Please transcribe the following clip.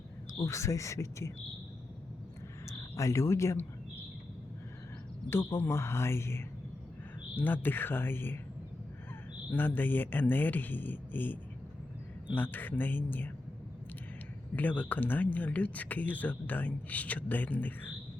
у всесвіті, а людям допомагає, надихає, надає енергії і натхнення для виконання людських завдань щоденних.